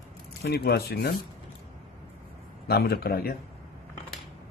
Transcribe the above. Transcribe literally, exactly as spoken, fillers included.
흔히 구할 수 있는 나무젓가락이야.